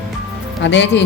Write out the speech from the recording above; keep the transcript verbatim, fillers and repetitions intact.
അതേ.